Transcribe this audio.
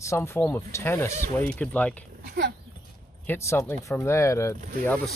Some form of tennis where you could like hit something from there to the other.